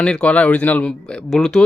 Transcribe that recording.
করা original Bluetooth.